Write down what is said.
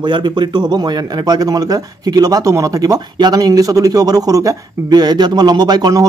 ইয়াৰ বিপৰীতটো হ'ব। মই এনেকুৱাকৈ তোমালোকে শিকি ল'বা, তো মনত থাকিব। ইয়াত আমি ইংলিছতো লিখিব পাৰোঁ সৰুকে। এতিয়া তোমাৰ লম্ব বাই কৰ্ণ।